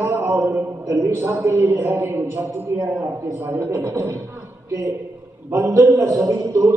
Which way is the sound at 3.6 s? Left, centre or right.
Right.